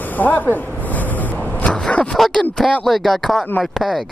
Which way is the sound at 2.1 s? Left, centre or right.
Centre.